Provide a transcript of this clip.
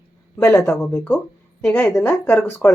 ಬೆಲ್ಲ ತಗೋಬೇಕು. ಈಗ ಇದನ್ನು ಕರಗಿಸ್ಕೊಳ್ಳೋಣ.